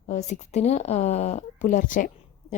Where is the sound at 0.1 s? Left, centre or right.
Left.